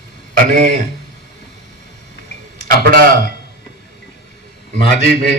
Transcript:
અને આપણા માજી.